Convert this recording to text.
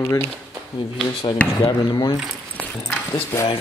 Ready? Leave it here so I can just grab it in the morning. This bag.